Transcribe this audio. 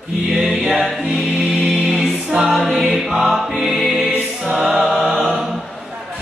Kje je tista lepa pesem?